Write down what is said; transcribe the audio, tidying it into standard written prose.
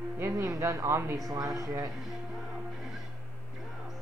He hasn't even done Omni Slash yet.